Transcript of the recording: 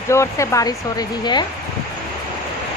जोर से बारिश हो रही है।